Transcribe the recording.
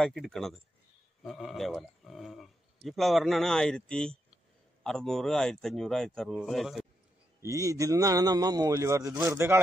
ആക്കി എടുക്കണത്. ഇതേപോലെ ഈ ഫ്ലവറിനാണ് 1600, 1500, 1600, 1000. ഈ ഇതിൽ നിന്നാണ് നമ്മ മൂല്യവർദ്ധ ഇത് വെറുതെ.